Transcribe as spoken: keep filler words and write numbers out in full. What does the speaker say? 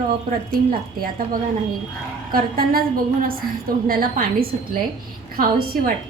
अप्रतिम लागते. आता बघा नाही, करतानाच बघून असं तोंडाला पाणी सुटलंय, खाऊशी वाटते.